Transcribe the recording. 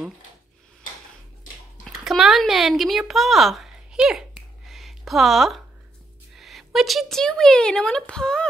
Come on, man, give me your paw. Here. Paw. What you doing? I want a paw.